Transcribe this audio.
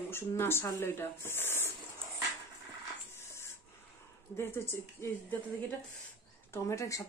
ওষুধ না সারলে এটা। দেখতে দেখি এটা টমেটো সব।